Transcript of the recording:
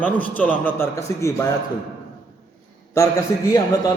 মানুষ, চলো আমরা তার কাছে গিয়ে বায়াত হই, তার কাছে গিয়ে আমরা তার।